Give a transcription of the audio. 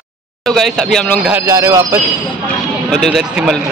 तो गाइस अभी हम लोग घर जा रहे हैं वापस, उधर सिमल।